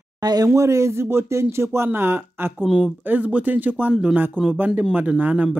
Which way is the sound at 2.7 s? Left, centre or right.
Centre.